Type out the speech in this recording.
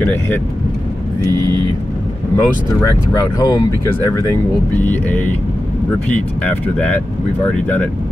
Gonna hit the most direct route home because everything will be a repeat after that. We've already done it.